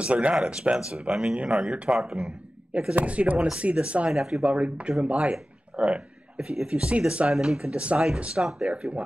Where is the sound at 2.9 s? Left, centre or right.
Right.